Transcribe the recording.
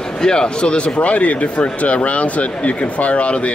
Yeah, so there's a variety of different rounds that you can fire out of the